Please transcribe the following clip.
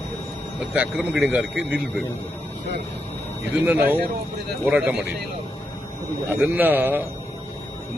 ಮತ್ತೆ ಅಕ್ರಮ ಗಣಿಗಾರಿಕೆ ನಿಲ್ಲಬೇಕು. ಇದನ್ನ ನಾವು ಹೋರಾಟ ಮಾಡಿದ್ವಿ. ಅದನ್ನ.